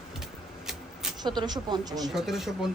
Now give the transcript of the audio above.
1750। 1750।